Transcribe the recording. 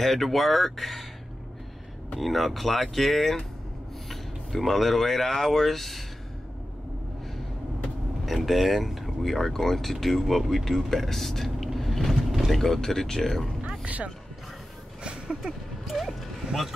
Head to work, clock in, do my little 8 hours, and then we are going to do what we do best. Then go to the gym. Action. What's